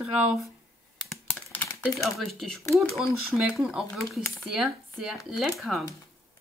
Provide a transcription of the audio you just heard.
Drauf. Ist auch richtig gut und schmecken auch wirklich sehr, sehr lecker.